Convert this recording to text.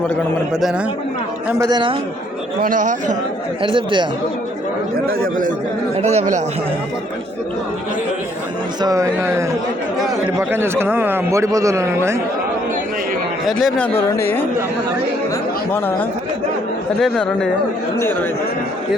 పడుకోండి మన పెద్దయినా. ఏం పెద్దయినా, బాగున్నావా? ఎట్లా చెప్తా? ఎట్టా చెప్పలేదు. ఎట్లా చెప్పలే. సో ఇంకా ఇటు పక్కన చూసుకుందాం. బోడి పోతులు ఉన్నాయి. ఎట్లా చెప్పినారు రెండు? బాగున్నారా? ఎట్లా చెప్పినారు రెండు?